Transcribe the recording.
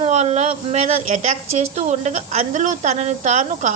వాళ్ళ మీద అటాక్ చేస్తూ ఉండగా అందులో తనని తాను.